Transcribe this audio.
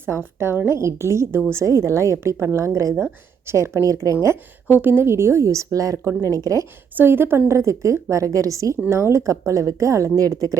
சாஃப்டான இட்லி, தோசை இதெல்லாம் எப்படி பண்ணலாங்கிறது தான் ஷேர் பண்ணியிருக்கிறேங்க. ஹோப் இந்த வீடியோ யூஸ்ஃபுல்லாக இருக்கும்னு நினைக்கிறேன். ஸோ இது பண்ணுறதுக்கு வரகரிசி 4 கப் அளவுக்கு அளந்து எடுத்துக்கிறேன்.